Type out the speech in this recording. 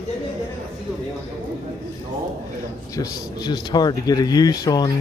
Just hard to get a use on